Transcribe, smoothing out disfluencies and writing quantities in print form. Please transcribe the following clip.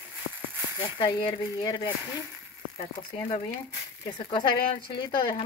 Ya está hierve y hierve aquí. Está cociendo bien. Que se cosa bien el chilito, dejamos.